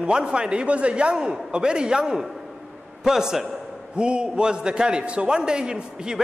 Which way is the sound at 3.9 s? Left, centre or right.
Centre.